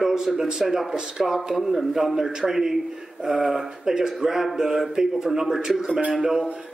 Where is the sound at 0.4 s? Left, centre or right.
Centre.